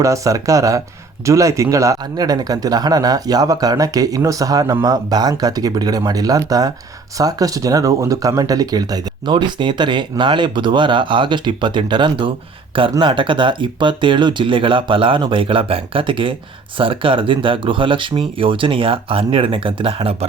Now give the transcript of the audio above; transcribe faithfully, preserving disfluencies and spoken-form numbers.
ಕೂಡ ಸರ್ಕಾರ ಜುಲೈ ತಿಂಗಳ ಹನ್ನೆರಡನೇ ಕಂತಿನ ಹಣನ ಯಾವ ಕಾರಣಕ್ಕೆ ಇನ್ನೂ ಸಹ ನಮ್ಮ ಬ್ಯಾಂಕ್ ಖಾತೆಗೆ ಬಿಡುಗಡೆ ಮಾಡಿಲ್ಲ ಅಂತ ಸಾಕಷ್ಟು ಜನರು ಒಂದು ಕಮೆಂಟಲ್ಲಿ ಕೇಳ್ತಾ ಇದ್ದಾರೆ. ನೋಡಿ ಸ್ನೇಹಿತರೆ, ನಾಳೆ ಬುಧವಾರ ಆಗಸ್ಟ್ ಇಪ್ಪತ್ತೆಂಟರಂದು ಕರ್ನಾಟಕದ ಇಪ್ಪತ್ತೇಳು ಜಿಲ್ಲೆಗಳ ಫಲಾನುಭವಿಗಳ ಬ್ಯಾಂಕ್ ಖಾತೆಗೆ ಸರ್ಕಾರದಿಂದ ಗೃಹಲಕ್ಷ್ಮಿ ಯೋಜನೆಯ ಹನ್ನೆರಡನೇ ಕಂತಿನ ಹಣ.